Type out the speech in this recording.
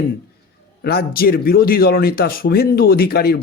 রাজ্যের বিরোধী দলনেতা শুভেন্দু অধিকারীর।